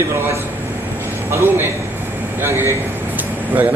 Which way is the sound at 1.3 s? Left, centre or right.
Right.